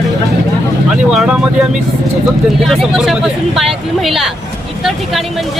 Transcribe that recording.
आणि वार्डामध्ये आम्ही सतत जनतेच्या अनेक संपर्कामध्ये आहे. वर्षापासून बायातील महिला इतर ठिकाणी म्हणजे.